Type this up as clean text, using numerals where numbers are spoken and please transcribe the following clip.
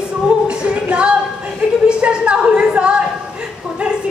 চোখ, সেই নাক, এ কি বিশ্বাস না হয়ে যায়? কোথায়?